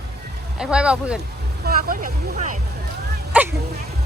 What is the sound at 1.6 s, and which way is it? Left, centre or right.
Speech, right.